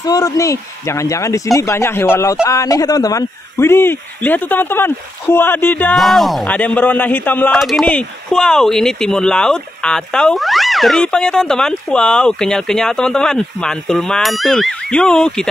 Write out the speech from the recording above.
Surut nih. Jangan-jangan di sini banyak hewan laut aneh ya teman-teman. Widih, lihat tuh teman-teman. Wadidaw, ada yang berwarna hitam lagi nih. Wow, ini timun laut atau teripang ya teman-teman. Wow, kenyal-kenyal teman-teman. Mantul-mantul. Yuk, kita